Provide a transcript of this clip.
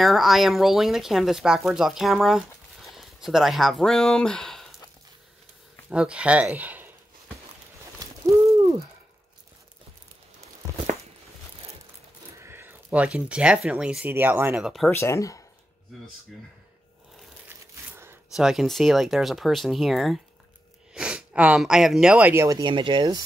I am rolling the canvas backwards off camera so that I have room. Okay. Woo. Well, I can definitely see the outline of a person. Is it a schooner? So I can see, like, there's a person here. I have no idea what the image is.